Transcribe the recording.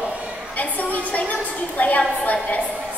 And so we train them to do layouts like this.